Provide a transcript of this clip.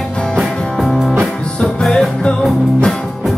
It's so come.